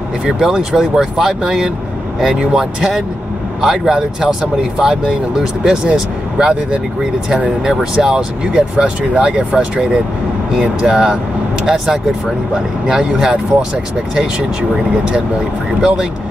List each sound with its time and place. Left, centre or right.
0.2 s speech: centre